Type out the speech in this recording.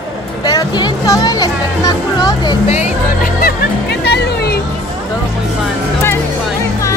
Pero tienen todo el espectáculo del béisbol. ¿Qué tal, Luis? Todo muy fan, todo muy fan.